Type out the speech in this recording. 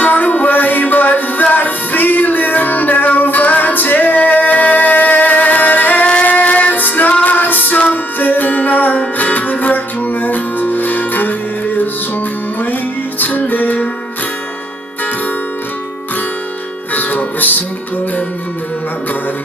Run away, but that feeling never did. It's not something I would recommend, but it is one way to live. It's what was simple in my mind.